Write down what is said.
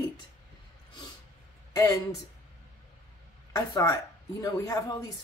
And I thought, you know, we have all these